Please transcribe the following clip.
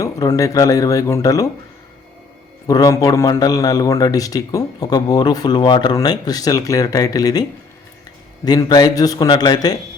2 ఎకరాల 20 గుంటలు, గుర్రంపోడు మండల్, నల్గొండ డిస్టిక్. ఒక bore, full water ఉన్నాయి. Crystal clear title ఇది. దీని ప్రైస్ చూసుకున్నట్లయితే